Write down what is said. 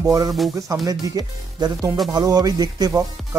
বর আর বউকে সামনের দিকে, যাতে তোমরা ভালোভাবেই দেখতে পাও।